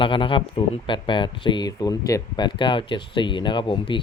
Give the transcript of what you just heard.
แล้วกันนะครับ 0884078974 นะครับผมพี